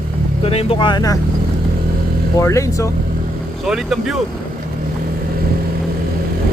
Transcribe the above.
Ito na yung Bukana. 4 lanes oh. Solid ng view.